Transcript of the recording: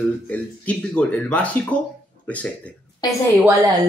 El típico, el básico es este. Ese es igual al.